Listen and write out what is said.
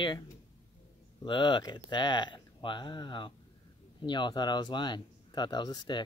Here. Look at that. Wow. And y'all thought I was lying. Thought that was a stick.